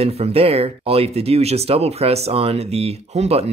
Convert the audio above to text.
And from there, all you have to do is just double press on the home button.